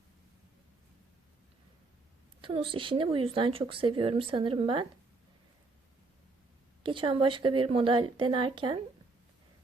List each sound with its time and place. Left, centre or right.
2.4 s a woman's voice: right
6.8 s a woman's voice: centre